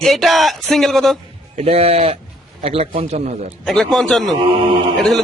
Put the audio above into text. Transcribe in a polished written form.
এটা সিঙ্গেল কত? এটা 1,55,000। 1,55,000। এটা ছিল।